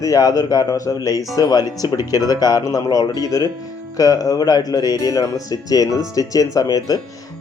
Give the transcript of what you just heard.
യാതൊരു കാരണവശാലും ലേസ് വലിച്ചു പിടിക്കരുത്. കാരണം നമ്മൾ ഓൾറെഡി ഇതൊരു കേർവ്ഡ് ആയിട്ടുള്ള ഒരു ഏരിയയിലാണ് നമ്മൾ സ്റ്റിച്ച് ചെയ്യുന്നത്. സ്റ്റിച്ച് ചെയ്യുന്ന സമയത്ത്